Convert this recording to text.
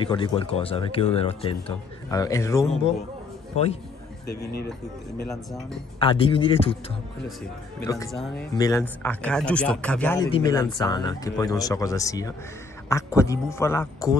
Ricordi qualcosa? Perché io non ero attento. Allora, è il rombo, poi? Devi unire tutte melanzane. Ah, devi unire tutto. Quello sì. Melanzane. Okay. Giusto, caviale di melanzana, che poi non so cosa sia. Acqua di bufala con